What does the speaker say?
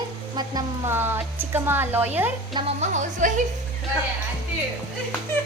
ಮತ್ತು ನಮ್ಮ ಚಿಕ್ಕಮ್ಮ ಲಾಯರ್, ನಮ್ಮಮ್ಮ ಹೌಸ್ ವೈಫ್.